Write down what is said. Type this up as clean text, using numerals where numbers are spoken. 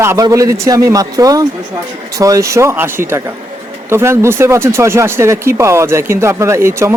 আবার বলে দিচ্ছি আমি, মাত্র 680 টাকা। তো ফ্রেন্ডস, বুঝতে পারছেন 680 টাকা কি পাওয়া যায়, কিন্তু আপনারা এই।